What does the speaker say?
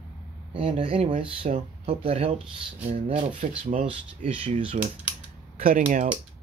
And anyways, so hope that helps, and that'll fix most issues with cutting out.